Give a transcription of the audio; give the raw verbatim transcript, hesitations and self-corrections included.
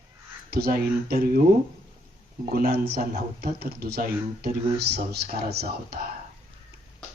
तुझा इंटरव्ह्यू गुणांचा नव्हता, तर तुझा इंटरव्ह्यू संस्काराचा होता.